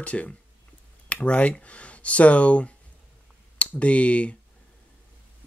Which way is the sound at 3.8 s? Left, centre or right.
Left.